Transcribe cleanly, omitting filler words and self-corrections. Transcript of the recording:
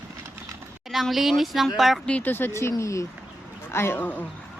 Ang linis ng park dito sa Tsing Yi. Ay, oo.